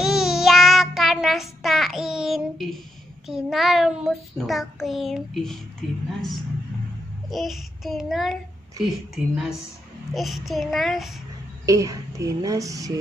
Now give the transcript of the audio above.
Iyyaka nasta'in. Ihdinas mustaqim. Ihdinas. Ihdinas. Ihdinas. Ihdinas. Ihdinas.